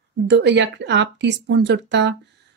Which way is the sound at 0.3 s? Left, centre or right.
Right.